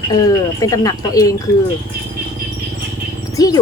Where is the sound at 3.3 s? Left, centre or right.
Centre.